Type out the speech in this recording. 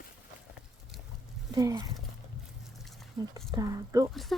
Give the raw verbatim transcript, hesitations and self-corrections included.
There. Nagtago.